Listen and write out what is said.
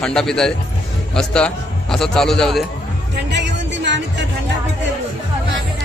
थंडा पित आहे मस्त, असं चालू जाऊ दे. थंडा घेऊन ती मामी तर थंडा पिते.